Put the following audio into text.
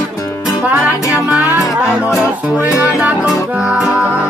para que a Matamoros fueran a tocar.